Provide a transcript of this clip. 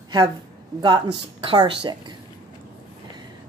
Have gotten car sick.